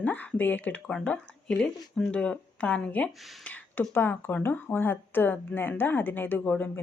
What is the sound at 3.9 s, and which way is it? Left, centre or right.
Speech, left.